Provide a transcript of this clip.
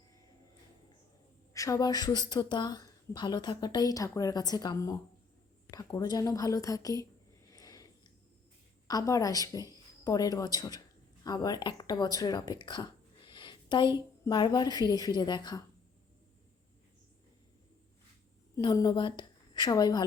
সবার সুস্থতা, ভালো থাকাটাই ঠাকুরের কাছে কাম্য। ঠাকুরও যেন ভালো থাকে। আবার আসবে পরের বছর, আবার একটা বছরের অপেক্ষা, তাই বারবার ফিরে ফিরে দেখা। ধন্যবাদ, সবাই ভালো।